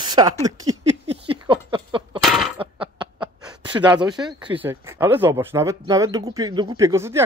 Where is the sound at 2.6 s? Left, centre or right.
Centre.